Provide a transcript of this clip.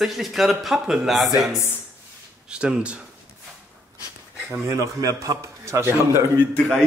Tatsächlich gerade Pappe lagern. 6. Stimmt. Wir haben hier noch mehr Papptaschen. Wir haben da irgendwie 3